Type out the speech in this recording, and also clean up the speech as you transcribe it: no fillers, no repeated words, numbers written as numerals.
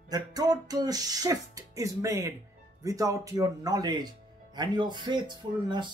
The total shift is made without your knowledge, and your faithfulness.